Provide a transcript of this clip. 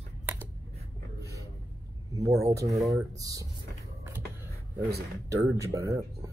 More alternate arts. There's a Dirge Bat.